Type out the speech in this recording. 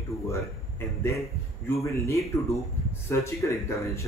To work, and then you will need to do surgical intervention.